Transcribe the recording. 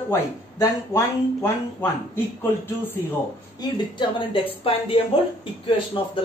Y, then 1 1 1 equal to 0. ഈ determinant expand ചെയ്യുമ്പോൾ equation of the